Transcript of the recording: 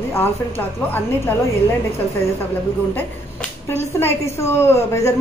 ఆల్ఫిన్ క్లాత్లో అన్నిట్లలో L and XL sizes అవైలబుల్గా ఉంటాయి. Frills nighties measurement.